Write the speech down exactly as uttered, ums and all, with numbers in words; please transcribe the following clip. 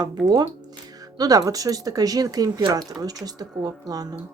Або, ну да, от щось таке жінка-імператор, ось щось такого плану.